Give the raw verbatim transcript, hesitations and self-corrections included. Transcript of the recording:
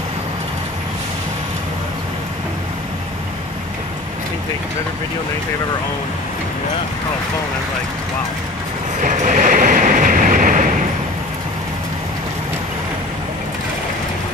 This thing takes better video than anything I've ever owned. Yeah. Oh, phone, I was like, wow.